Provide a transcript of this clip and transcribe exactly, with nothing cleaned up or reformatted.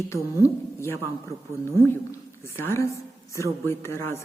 І тому я вам пропоную зараз зробити разом.